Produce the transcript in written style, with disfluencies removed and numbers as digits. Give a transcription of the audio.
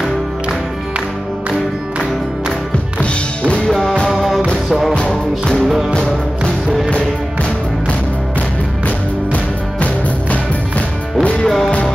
We are the songs you learn to sing. We are.